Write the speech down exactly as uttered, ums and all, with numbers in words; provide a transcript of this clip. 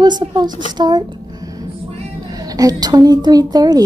Was supposed to start at twenty-three thirty.